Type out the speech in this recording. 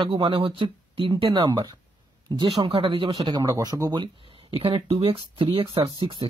মানে হচ্ছে তিনটে নাম্বার, যে সংখ্যাটা দিয়ে যাবে সেটাকে আমরা গসাগু বলি। এখানে 2x, 3x আর 6x।